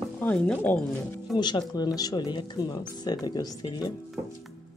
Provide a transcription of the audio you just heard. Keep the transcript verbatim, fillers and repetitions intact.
aynı olmuyor. Yumuşaklığını şöyle yakından size de göstereyim.